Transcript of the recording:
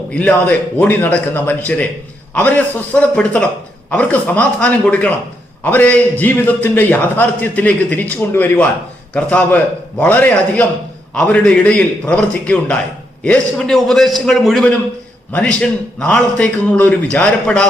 ഇല്ലാതെ ഓടി നടക്കുന്ന മനുഷ്യരെ, അവരെ സ്വസ്ഥതപ്പെടുത്തണം, അവർക്ക് സമാധാനം കൊടുക്കണം, അവരെ ജീവിതത്തിന്റെ യാഥാർത്ഥ്യത്തിലേക്ക് തിരിച്ചു കൊണ്ടുവരുവാൻ കർത്താവ് വളരെയധികം അവരുടെ ഇടയിൽ പ്രവർത്തിക്കുകയുണ്ടായി. യേശുവിന്റെ ഉപദേശങ്ങൾ മുഴുവനും മനുഷ്യൻ നാളത്തേക്കെന്നുള്ള ഒരു വിചാരപ്പെടാതെ.